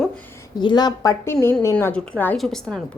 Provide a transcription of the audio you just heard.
ఇలా పట్టి నేను నా జుట్టు రాయి చూపిస్తున్నాను ఇప్పుడు.